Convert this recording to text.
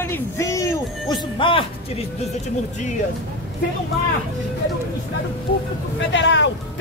Ele viu os mártires dos últimos dias sendo mártires pelo Ministério Público Federal.